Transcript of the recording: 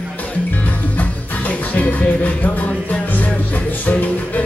Shake it, shake it, baby, come on down now, shake it, baby.